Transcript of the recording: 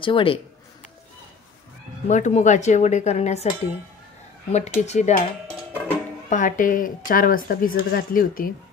वडे. मठ मुगाचे वडे करण्यासाठी मटकीची डाळ पहाटे 4 वाजता भिजत घातली होती.